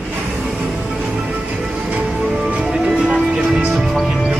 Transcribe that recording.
Did Google Maps give me some fucking real